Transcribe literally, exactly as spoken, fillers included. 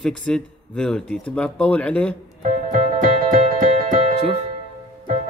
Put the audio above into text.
Fixed priority. تبغى تطول عليه، شوف.